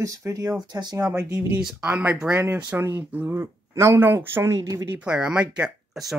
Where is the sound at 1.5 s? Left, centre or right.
Centre.